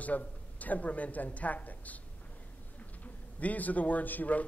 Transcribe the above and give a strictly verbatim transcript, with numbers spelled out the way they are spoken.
Of temperament and tactics. These are the words she wrote.